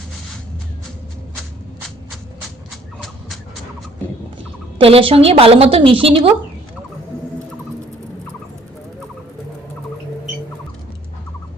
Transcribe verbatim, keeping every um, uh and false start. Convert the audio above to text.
তেলের সঙ্গে ভালো মতো মিশিয়ে নিব।